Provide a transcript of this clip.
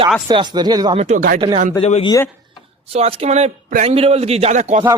আস্তে আস্তে, ঠিক আছে? তো আমি একটু গাড়িটা নিয়ে আনতে যাবো গিয়ে। সো আজকে মানে প্র্যাঙ্ক ভিডিও বলতে কি, যা যা কথা।